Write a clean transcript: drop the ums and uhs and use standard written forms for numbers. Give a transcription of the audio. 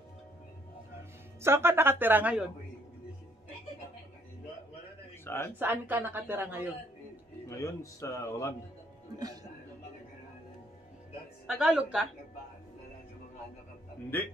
Saan ka nakatira ngayon? Saan? Saan ka nakatira ngayon? Ngayon sa Holland. Tagalog ka? Hindi.